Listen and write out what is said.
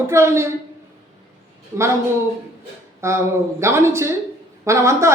కుట్రల్ని మనము గమనించి మనమంతా.